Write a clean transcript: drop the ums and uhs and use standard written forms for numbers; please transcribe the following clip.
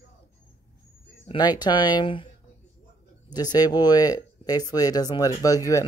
Nighttime, disable it. Basically, it doesn't let it bug you at